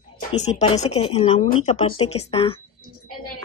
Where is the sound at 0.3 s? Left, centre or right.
Left.